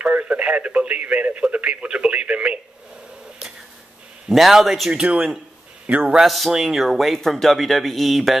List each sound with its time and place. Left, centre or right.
0.0 s speech: right
1.5 s radio: right
4.3 s speech: centre
4.9 s speech: centre
5.9 s speech: right
6.2 s speech: centre